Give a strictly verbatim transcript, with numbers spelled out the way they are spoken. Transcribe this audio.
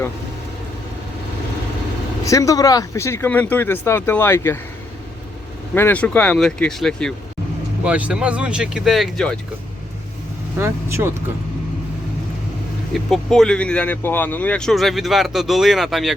Всім добра, пишіть, коментуйте, ставте лайки. Ми не шукаємо легких шляхів. Бачите, мазунчик іде як дядько. А? Чітко. І по полю він йде непогано. Ну, якщо вже відверто долина, там як.